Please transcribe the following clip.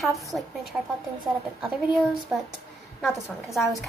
I have like my tripod thing set up in other videos, but not this one because I was